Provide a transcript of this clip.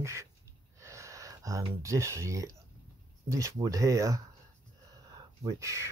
And this wood here, which